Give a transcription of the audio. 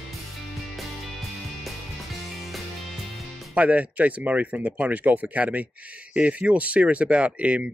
Hi there, Jason Murray from the Pineridge Golf Academy. If you're serious about